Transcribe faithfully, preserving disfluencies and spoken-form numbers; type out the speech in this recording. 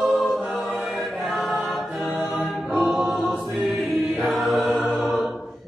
Our captain calls me out.